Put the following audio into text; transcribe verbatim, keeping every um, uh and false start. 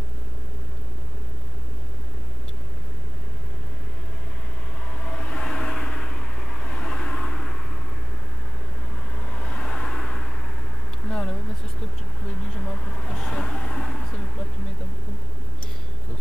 No, já nevím, jestli s tou předpovědí, že má pršet, se vyplatí mít auto.